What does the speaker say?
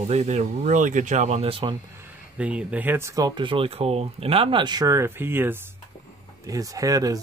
They did a really good job on this one. The head sculpt is really cool, and I'm not sure if his head is.